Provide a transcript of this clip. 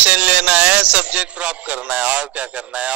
लेना है, subject drop करना है, और क्या करना है?